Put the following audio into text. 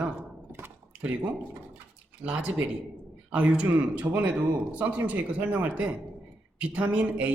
그리고 라즈베리. 요즘 저번에도 선트림 쉐이크 설명할 때 비타민 A.